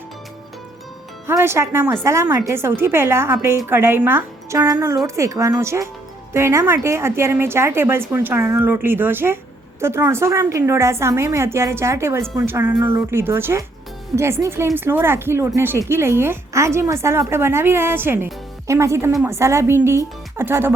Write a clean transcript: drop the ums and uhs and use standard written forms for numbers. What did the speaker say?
હવે શાકના મસાલા માટે સૌથી પહેલાં આપણે કઢાઈમાં ચણાનો લોટ શેકવાનો છે. તો એના માટે અત્યારે મેં 4 ટેબલ સ્પૂન ચણાનો લોટ લીધો છે. તો 300 ગ્રામ ટિંડોળા સામે મેં અત્યારે 4 ટેબલ સ્પૂન ચણાનો લોટ લીધો છે. ગેસની ફ્લેમ સ્લો રાખી લોટને શેકી લઈએ. આ જે મસાલો આપણે બનાવી રહ્યા છે ને, એમાંથી તમે મસાલા ભીંડી અથવા તો